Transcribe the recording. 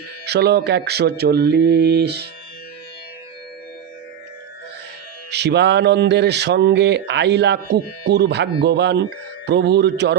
শ্লোক 140। শিবানন্দের সঙ্গে আইলা কুক্কুর ভাগ্যবান, প্রভুর চরণ।